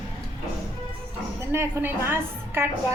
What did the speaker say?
না এখন এই মাছ কাটবো।